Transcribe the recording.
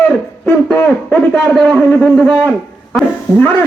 কিন্তু অধিকার দেওয়া হয়নি বন্ধুগণ। মানে।